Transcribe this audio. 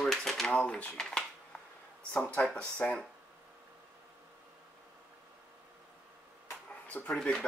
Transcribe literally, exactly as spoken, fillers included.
Technology, some type of scent. It's a pretty big